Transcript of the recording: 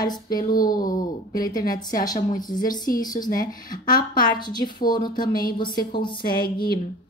Pela internet você acha muitos exercícios, né? A parte de fono também você consegue.